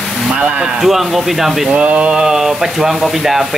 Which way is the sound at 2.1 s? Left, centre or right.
Centre.